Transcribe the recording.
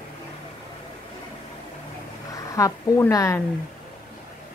Hapunan.